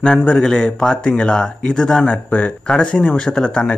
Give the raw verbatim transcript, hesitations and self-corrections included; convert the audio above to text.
நண்பர்களே, பாத்தீங்களா? இதுதான் நட்பு. கடைசி நிமிஷத்துல தன்னை